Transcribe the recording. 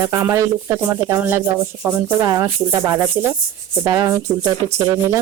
আমার এই লুকটা তোমাদের কেমন লাগছে অবশ্যই কমেন্ট করবে। আর আমার চুলটা বাঁধা ছিল, তো দাঁড়াও আমি চুলটা একটু ছেড়ে নিলাম।